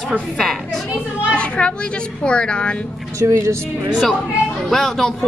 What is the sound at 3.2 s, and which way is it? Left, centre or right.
Speech, right.